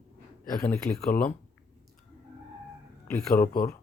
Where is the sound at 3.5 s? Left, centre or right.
Left.